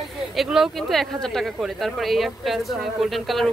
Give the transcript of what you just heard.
এগুলোও কিন্তু 1000 টাকা করে। তারপর এই একটা আছে গোল্ডেন কালার।